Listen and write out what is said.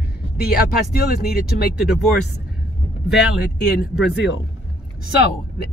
The apostille is needed to make the divorce valid in Brazil. So